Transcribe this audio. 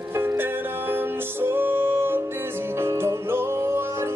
And I'm so dizzy, don't know what.